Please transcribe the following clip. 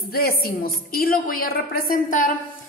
Décimos y lo voy a representar.